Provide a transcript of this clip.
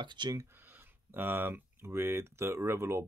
Packaging with the Revelot